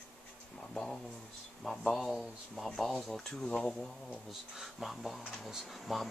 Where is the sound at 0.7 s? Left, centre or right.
Centre.